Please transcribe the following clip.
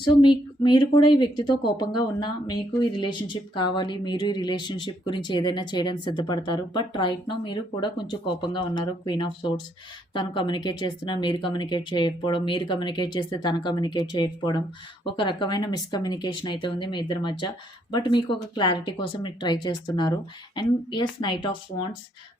So మీరు కూడా ఈ వ్యక్తితో కోపంగా ఉన్నా మీకు ఈ రిలేషన్షిప్ కావాలి, మీరు ఈ రిలేషన్షిప్ గురించి ఏదైనా చేయడానికి సిద్ధపడతారు. But right now మీరు కూడా కొంచెం కోపంగా ఉన్నారు. Queen of swords, తను కమ్యూనికేట్ చేస్తున్నా మీరు కమ్యూనికేట్ చేయకపోవడం, మీరు కమ్యూనికేట్ చేస్తే తను కమ్యూనికేట్ చేయకపోవడం, ఒక రకమైన మిస్కమ్యూనికేషన్ అయితే ఉంది మీ ఇద్దరి మధ్య. బట్ మీకు ఒక క్లారిటీ కోసం మీరు ట్రై చేస్తున్నారు. And yes, Knight of Wands.